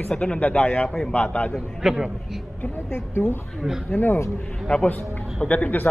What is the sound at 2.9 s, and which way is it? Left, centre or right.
Speech, left.